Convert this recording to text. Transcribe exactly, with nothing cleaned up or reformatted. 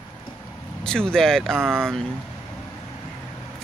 To that, um,